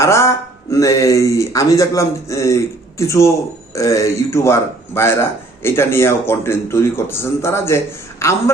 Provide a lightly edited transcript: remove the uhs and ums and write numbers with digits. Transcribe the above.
তারা আমি দেখলাম কিছু ইউটিউবার ভাইরা এটা নিয়েও কন্টেন্ট তৈরি করতেছেন তারা, যে আমরা।